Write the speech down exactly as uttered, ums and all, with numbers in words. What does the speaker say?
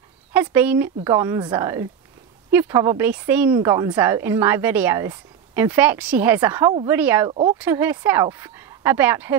has been Gonzo. You've probably seen Gonzo in my videos. In fact, she has a whole video all to herself about her.